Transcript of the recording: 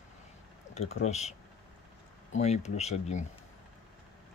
Как раз мои +1.